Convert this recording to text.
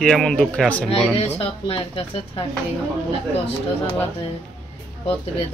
কি এমন দুঃখে আছেন বলেন তো? সৎ মায়ের কাছে থাকি, অনেক কষ্ট জ্বালা দেয়, প্রতিবেদন।